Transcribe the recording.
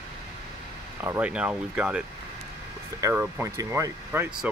Right now we've got it with the arrow pointing right, so